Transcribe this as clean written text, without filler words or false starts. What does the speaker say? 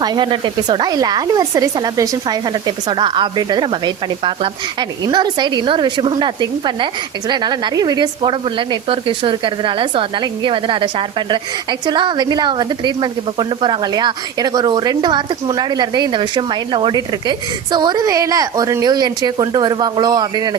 500 எபிசோடா இல்லை anniversary celebration 500 எபிசோடா அப்படின்றது நம்ம வெயிட் பண்ணி பார்க்கலாம். அண்ட் இன்னொரு சைடு இன்னொரு விஷயமும் நான் திங்க் பண்ணேன். ஆக்சுவலாக என்னால் நிறைய வீடியோஸ் போட முடியல, நெட்ஒர்க் இஷ்யூ இருக்கிறதுனால. ஸோ அதனால இங்கே வந்து நான் அதை ஷேர் பண்ணுறேன். ஆக்சுவலாக வெண்ணிலாவை வந்து ட்ரீட்மெண்ட்க்கு இப்போ கொண்டு போகிறாங்க இல்லையா, எனக்கு ஒரு 2 வாரத்துக்கு முன்னாடியிலேருந்தே இந்த விஷயம் மைண்டில் ஓடிட்டு இருக்கு. ஸோ ஒருவேளை ஒரு நியூ என்ட்ரியை கொண்டு வருவாங்களோ அப்படின்னு எனக்கு.